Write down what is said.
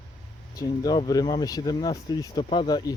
Dzień dobry, mamy 17 listopada i